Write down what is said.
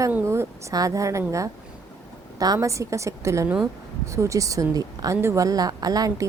రంగు సాధారణంగా తామసిక శక్తులను సూచిస్తుంది. అందువల్ల అలాంటి.